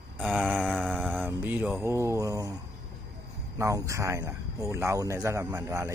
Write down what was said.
ပြီးတော့ ဟို နောင်ခိုင်လား၊ ဟို လာအိုနယ်စပ်က မှန်တံတားလ